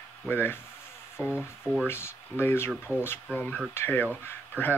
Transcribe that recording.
with a full force laser pulse from her tail. Perhaps.